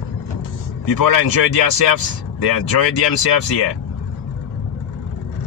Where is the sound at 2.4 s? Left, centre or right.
Left.